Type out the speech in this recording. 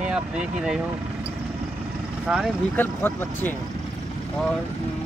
आप देख ही रहे हो, सारे व्हीकल बहुत अच्छे हैं और।